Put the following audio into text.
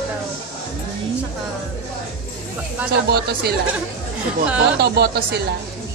Daw. Tsaka, So, boto sila. Boto. Boto-boto sila.